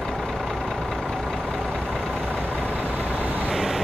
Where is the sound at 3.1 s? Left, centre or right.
Right.